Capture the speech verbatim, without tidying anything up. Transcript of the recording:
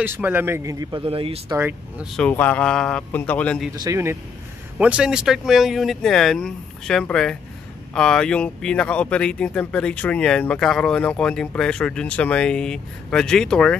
Is malamig, hindi pa ito na-start. So kakapunta ko lang dito sa unit. Once na in-start mo yung unit na yan, syempre, uh, yung pinaka-operating temperature niyan, magkakaroon ng konting pressure dun sa may radiator.